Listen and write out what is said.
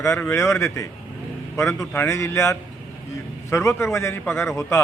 पगार वेळेवर देते, परंतु ठाणे जिल्ह्यात सर्व कर्मचारी पगार होतात.